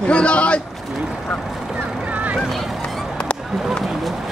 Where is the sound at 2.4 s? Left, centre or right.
Centre.